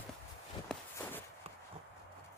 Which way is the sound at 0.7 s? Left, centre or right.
Centre.